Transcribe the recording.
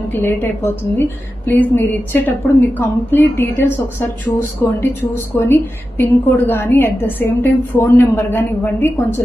Late అయిపోతుంది. Please మీరు ఇచ్చేటప్పుడు మీ కంప్లీట్ డీటెయిల్స్ ఒకసారి చూసుకోండి. చూసుకొని పిన్ కోడ్ కానీ at the same time phone number కానీ ఇవ్వండి. కొంచెం.